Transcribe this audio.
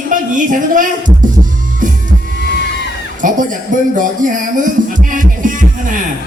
เบิ่งหีฉันใช่ไหม เขาบ่อยากเบิ่งดอกอีหามึง เอากล้ากล้าขนาด